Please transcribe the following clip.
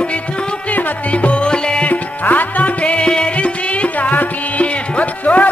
चूक मती बोले, हाथ फेर सीता की।